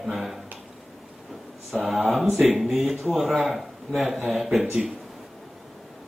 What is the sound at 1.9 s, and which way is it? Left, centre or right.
A man's voice, centre.